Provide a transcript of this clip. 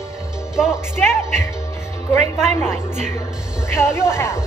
Box step, grapevine right. Curl your L.